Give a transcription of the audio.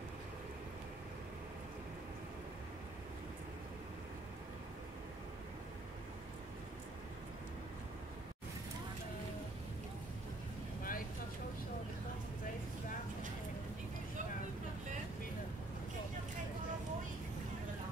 Maar ik ga sowieso de komende week vragen voor een binnen.